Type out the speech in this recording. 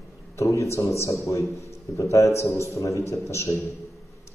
Трудится над собой и пытается восстановить отношения.